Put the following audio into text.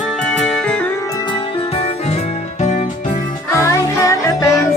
I have a pencil.